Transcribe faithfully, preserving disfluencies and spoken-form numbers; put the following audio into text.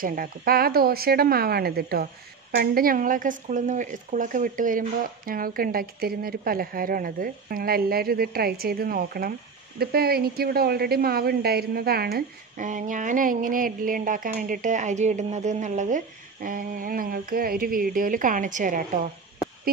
ഉണ്ടാക്കും. അപ്പോൾ ആ ദോശയുടെ മാവാണിത് കേട്ടോ. പണ്ട് ഞങ്ങളൊക്കെ സ്കൂളിൽ നിന്ന് സ്കൂളൊക്കെ വിട്ട് വരുമ്പോൾ ഞങ്ങൾക്ക് ഉണ്ടാക്കി തരുന്നൊരു പലഹാരമാണത്. നിങ്ങളെല്ലാവരും ഇത് ട്രൈ ചെയ്ത് നോക്കണം. ഇതിപ്പോൾ എനിക്കിവിടെ ഓൾറെഡി മാവ് ഉണ്ടായിരുന്നതാണ്. ഞാൻ എങ്ങനെ ഇഡ്ഡലി ഉണ്ടാക്കാൻ വേണ്ടിയിട്ട് അരി ഇടുന്നത് എന്നുള്ളത് നിങ്ങൾക്ക് ഒരു വീഡിയോയിൽ കാണിച്ചു തരാം കേട്ടോ.